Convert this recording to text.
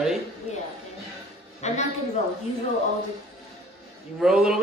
Ready? Yeah, okay. I'm not gonna roll. You roll all the. You roll a little.